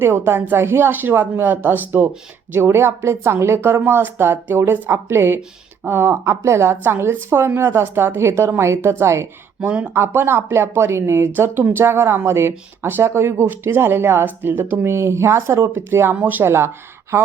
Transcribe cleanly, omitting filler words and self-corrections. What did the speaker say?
देवतांचाही आशीर्वाद मिळत असतो. जेवढे आपले चांगले कर्म असतात तेवढेच आपल्याला चांगलेच फळ मिळत असतात, हे तर माहीतच आहे. म्हणून आपण आपल्या परीने जर तुमच्या घरामध्ये अशा काही गोष्टी झालेल्या असतील तर तुम्ही ह्या सर्व पितृ अमावस्याला हा.